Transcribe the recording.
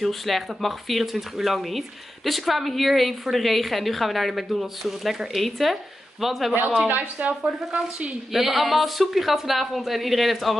Heel slecht. Dat mag 24 uur lang niet. Dus ze kwamen hierheen voor de regen. En nu gaan we naar de McDonald's toe wat lekker eten. Want we hebben allemaal lifestyle voor de vakantie. We hebben allemaal een soepje gehad vanavond. En iedereen heeft allemaal